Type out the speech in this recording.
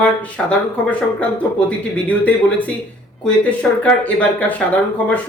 সাধারণ ক্ষমা সংক্রান্ত প্রতিটি ভিডিওতেই বলেছি, কুয়েতের সরকার এবারকার সাধারণ ক্ষমার।